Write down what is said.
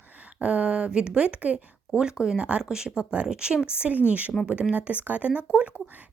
відбитки кулькою на аркуші паперу. Чим сильніше ми будемо натискати на кульку,